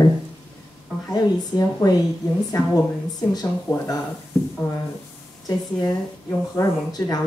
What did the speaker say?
还有一些会影响我们性生活的，这些用荷尔蒙治疗。